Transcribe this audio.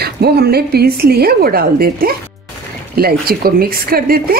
वो हमने पीस ली है, वो डाल देते हैं। इलायची को मिक्स कर देते हैं।